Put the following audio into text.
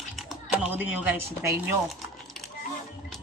Panoodin nyo guys, hintayin nyo.